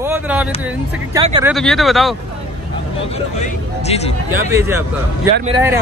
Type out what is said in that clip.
बहुत आराम है, तो इनसे क्या कर रहे हो तुम ये तो बताओ। जी जी, क्या पेज है आपका? यार मेरा है।